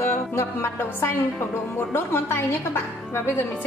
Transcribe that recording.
ngập mặt đậu xanh khoảng độ một đốt ngón tay nhé các bạn. Và bây giờ mình sẽ